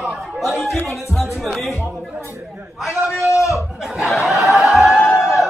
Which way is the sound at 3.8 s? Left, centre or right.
Centre.